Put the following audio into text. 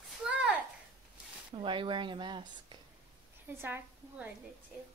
Look! Why are you wearing a mask? Because I wanted to.